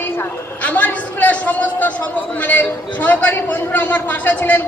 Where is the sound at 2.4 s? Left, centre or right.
Left.